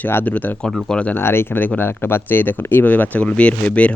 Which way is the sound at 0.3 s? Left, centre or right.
Left.